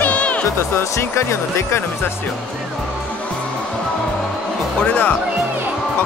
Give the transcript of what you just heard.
ちょっとそのシンカリオンのでっかいの見させてよ。これだ。かっ